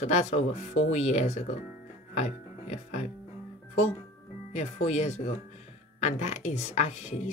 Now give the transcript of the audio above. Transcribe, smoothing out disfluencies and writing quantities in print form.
So that's over 4 years ago. 5, yeah, 5, 4, yeah, 4 years ago. And that is actually